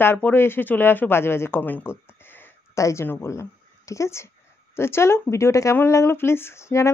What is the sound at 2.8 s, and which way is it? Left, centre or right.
Speech, left.